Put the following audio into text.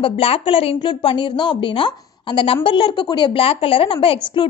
நம்ம Black colour include பண்ணியிருந்தோம் அப்படின்னா அந்த நம்பரில் இருக்கக்கூடிய Black கலரை நம்ம எக்ஸ்க்ளூட்.